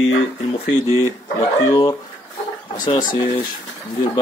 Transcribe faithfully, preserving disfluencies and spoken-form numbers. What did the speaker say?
المفيدة للطيور، أساس إيش ندير.